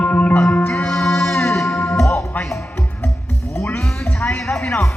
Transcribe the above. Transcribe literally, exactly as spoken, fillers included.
เอาจื้อบอกให้ ผู้ลือชัยครับพี่น้อง